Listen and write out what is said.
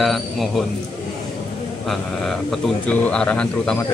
Mohon petunjuk arahan terutama.